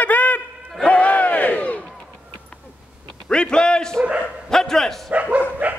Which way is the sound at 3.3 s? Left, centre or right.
Centre.